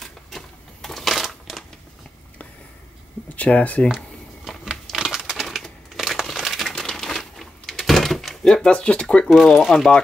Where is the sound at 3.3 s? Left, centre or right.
Left.